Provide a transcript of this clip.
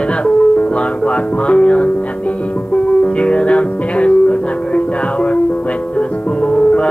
Up, alarm clock, mom yelling at me. Cereal downstairs, no time for a shower. Went to the school.